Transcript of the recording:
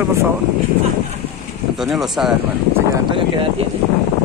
Por favor. Antonio Lozada, hermano. Señor Antonio, ¿qué edad tiene?